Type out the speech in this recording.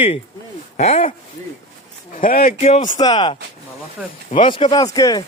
হ্যাঁ হ্যাঁ, কি অবস্থা? বয়স কত আজকে?